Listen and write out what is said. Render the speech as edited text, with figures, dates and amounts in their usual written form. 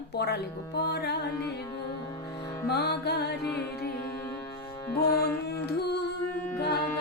পরালে গো, পরালে গো মাগারে রে বন্ধু। গা।